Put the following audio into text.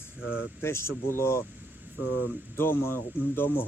Те, що було до мого.